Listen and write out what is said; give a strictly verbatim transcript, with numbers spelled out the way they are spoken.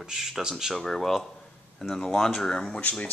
Which doesn't show very well. And then the laundry room, which leads